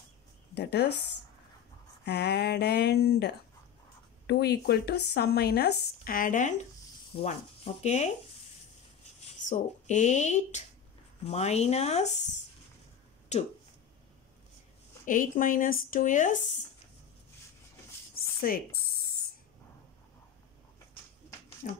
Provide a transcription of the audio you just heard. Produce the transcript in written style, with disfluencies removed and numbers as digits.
That is addend 2 equal to sum minus addend 1. Okay. So 8 minus 2. 8 minus 2 is 6.